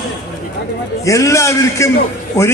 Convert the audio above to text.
എല്ലാവർക്കും ഒരേ.